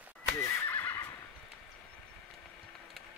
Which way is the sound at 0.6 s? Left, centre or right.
Left.